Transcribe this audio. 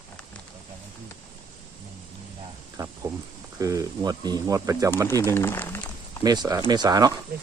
ครับผมคืองวดนี้งวดประจำวันที่1เมษาเนาะ